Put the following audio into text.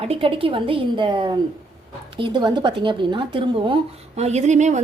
அடிக்கடிக்கு வந்து இந்த இது வந்து பார்த்திங்க அப்படின்னா திரும்பவும் இதுலேயுமே.